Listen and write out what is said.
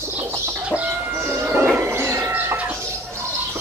(no speech)